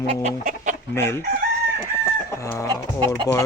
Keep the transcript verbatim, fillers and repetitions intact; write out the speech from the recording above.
Mail, ওর বয়স।